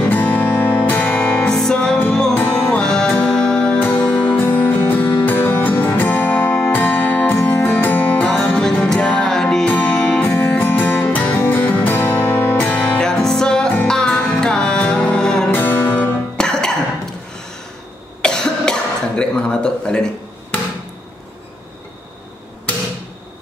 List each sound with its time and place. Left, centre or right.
0.0 s music: left
4.4 s music: left
10.3 s music: left
12.7 s music: centre
15.5 s music: left
16.3 s music: centre
18.2 s cough: centre